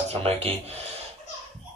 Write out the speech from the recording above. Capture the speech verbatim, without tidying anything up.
Stromecki.